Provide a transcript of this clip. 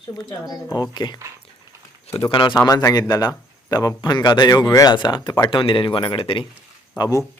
Okay. So दुकानावर सामान सांगितलेला, तर पप्पांका आता योग वेळ असा, तर पाठवून दिले कोणाकडे तरी. बाबू.